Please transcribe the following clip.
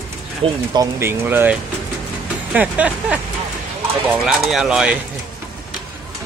พุ่งตรงดิ่งเลย ก็บอกร้านนี้อร่อย